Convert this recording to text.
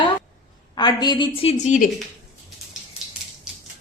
আর দিয়ে দিচ্ছি জিরে।